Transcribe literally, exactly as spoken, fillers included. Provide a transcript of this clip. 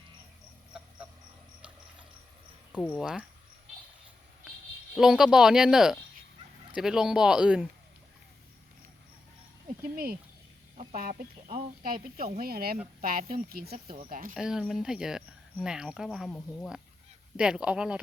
กัว ลงก็บ่อเนี่ยเนอะ จะไปลงบ่ออื่น ไอ้จิมมี่ เอาปลาไปเอาไก่ไปจ่งให้อย่างไรปลาตุ้มกินสักตัวกัน เออ มันถ้าเยอะหนาวก็ว่าหมูหูอะ แดดก็ออกแล้วเรา